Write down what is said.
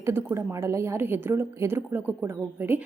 ಕೆಟ್ಟದ್ದು ಕೂಡ ಮಾಡಲ್ಲ. ಯಾರು ಹೆದರ್ಕೊಳ್ಳೋಕ್ಕೂ ಕೂಡ ಹೋಗಬೇಡಿ.